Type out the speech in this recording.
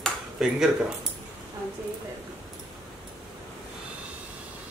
இப்போ எங்கே இருக்கிறான்? அவன் ஜெயிலில் இருக்கான்.